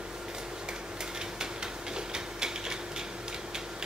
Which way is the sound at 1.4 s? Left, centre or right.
Centre.